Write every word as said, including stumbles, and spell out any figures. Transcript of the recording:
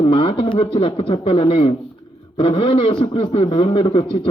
మాటను గురించి లెక్క చెప్పాలని ప్రభు అయిన యేసుక్రీస్తు ఈ భూమి మీదకి వచ్చి.